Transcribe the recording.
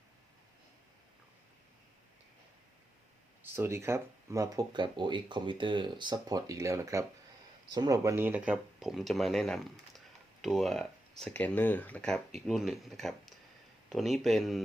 สวัสดีครับ มาพบกับ OX Computer Support อีกแล้วนะครับ สำหรับวันนี้นะครับผมจะมาแนะนำ ตัวสแกนเนอร์นะครับอีกรุ่นหนึ่งนะครับ ตัวนี้เป็น